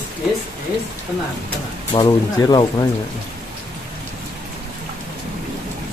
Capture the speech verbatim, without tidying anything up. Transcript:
Is, is, tenang, tenang. Baluncir laukna nya.